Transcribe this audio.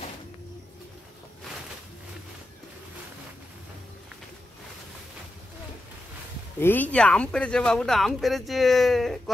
এই যে আম পেরেছে বাবুটা, আম পেরেছে।